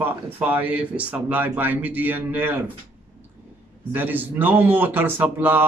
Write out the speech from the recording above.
5 is supplied by median nerve. There is no motor supply.